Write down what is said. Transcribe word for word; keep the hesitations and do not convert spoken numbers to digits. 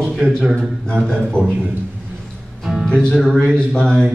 Most kids are not that fortunate. Kids that are raised by